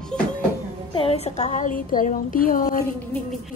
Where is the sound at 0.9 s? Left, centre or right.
Centre.